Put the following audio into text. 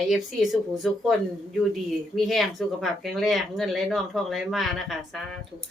FC สุผู้สุคนอยู่ดีมีแฮง สุขภาพแข็งแรง เงินไหลนองทองไหลมานะคะ สาธุ